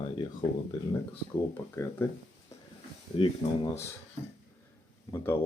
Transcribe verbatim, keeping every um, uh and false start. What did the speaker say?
Є холодильник, склопакети. Вікна у нас металові.